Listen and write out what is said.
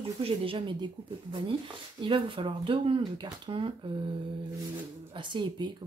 Du coup, j'ai déjà mes découpes et compagnie. Il va vous falloir deux ronds de carton assez épais, comme